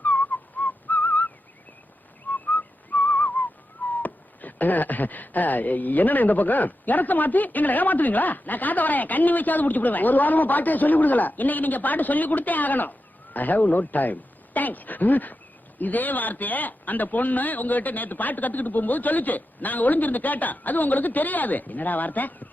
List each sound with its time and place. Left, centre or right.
0.0 s whistling: left
13.3 s speech: left